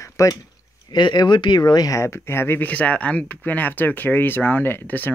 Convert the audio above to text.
But it would be really heavy because I'm going to have to carry these around, this.